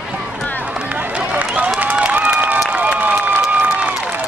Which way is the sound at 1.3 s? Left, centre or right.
Right.